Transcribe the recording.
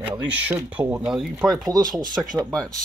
Now these should pull. Now you can probably pull this whole section up by itself.